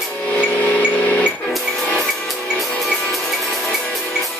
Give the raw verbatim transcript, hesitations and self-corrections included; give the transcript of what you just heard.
(no speech)